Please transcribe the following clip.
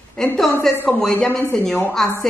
Entonces, como ella me enseñó a hacer